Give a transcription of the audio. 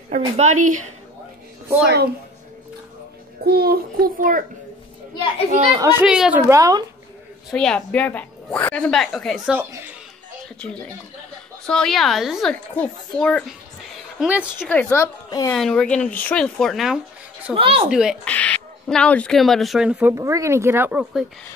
Everybody. Fort. So, cool fort. Yeah, if you guys I'll show you guys around. So yeah, be right back. Guys, I'm back. Okay, so I change the angle. So yeah, this is a cool fort. I'm gonna set you guys up, and we're gonna destroy the fort now. So let's do it. Now we're just kidding about destroying the fort, but we're gonna get out real quick.